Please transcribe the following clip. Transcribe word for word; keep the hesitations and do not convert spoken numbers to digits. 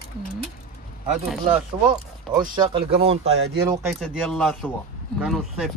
هادو la soie، عشاق ال grande taille ديال الوقيته ديال la soie، كانوا الصيف.